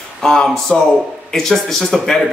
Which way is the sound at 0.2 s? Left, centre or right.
Centre.